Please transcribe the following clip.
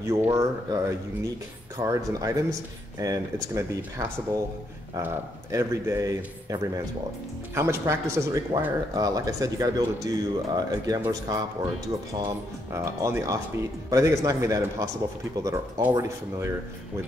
Your unique cards and items, and it's going to be passable every day, every man's wallet. How much practice does it require? Like I said, you got to be able to do a gambler's cop or do a palm on the offbeat, but I think it's not going to be that impossible for people that are already familiar with